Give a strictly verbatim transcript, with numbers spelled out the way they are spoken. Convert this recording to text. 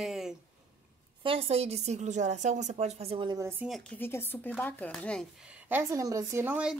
Festa aí de círculo de oração, você pode fazer uma lembrancinha que fica super bacana, gente. Essa lembrancinha não é